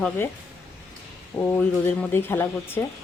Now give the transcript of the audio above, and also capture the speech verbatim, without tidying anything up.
হবে। ও ওই রোদের মধ্যেই খেলা করছে।